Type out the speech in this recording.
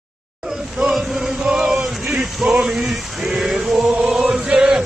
Вічко.